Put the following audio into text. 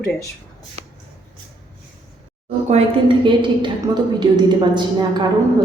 ঘুরে আসবো। তো কয়েকদিন থেকে ঠিকঠাক মতো ভিডিও দিতে পারছি না, কারণ।